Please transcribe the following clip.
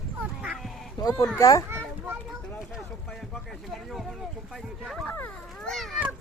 Maupod ka?